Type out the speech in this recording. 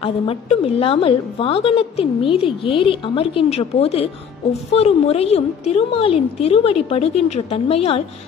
அது மட்டுமில்லாமல் வாகனத்தின் மீது ஏறி அமர்கின்ற போது ஒவ்வொரு முறையும் திருமாலின் திருவடி படுகின்ற தன்மையால்